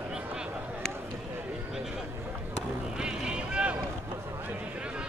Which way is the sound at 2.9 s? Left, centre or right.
Centre.